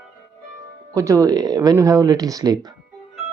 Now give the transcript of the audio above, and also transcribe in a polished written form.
కొంచెం when you have little sleep.